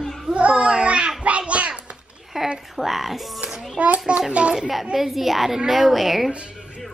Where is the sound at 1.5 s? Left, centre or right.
Right.